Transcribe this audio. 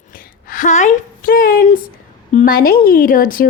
hi friends, మనం ఈరోజు